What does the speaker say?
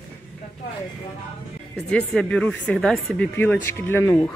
Здесь я беру всегда себе пилочки для ног.